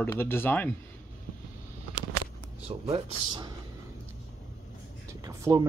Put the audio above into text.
Part of the design. So let's take a flow.